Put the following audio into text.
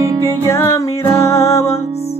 Que ya mirabas.